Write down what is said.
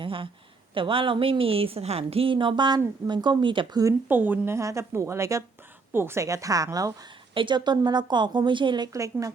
นะคะ แต่ว่าเราไม่มีสถานที่เนาะบ้านมันก็มีแต่พื้นปูนนะคะแต่ปลูกอะไรก็ปลูกใส่กระถางแล้วไอ้เจ้าต้นมะละกอก็ไม่ใช่เล็กๆนะ